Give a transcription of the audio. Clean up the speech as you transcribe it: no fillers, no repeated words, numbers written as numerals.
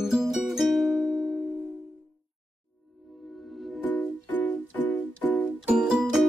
(no speech)